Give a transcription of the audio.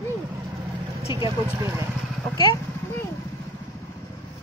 ठीक है, कुछ भी नहीं। ओके।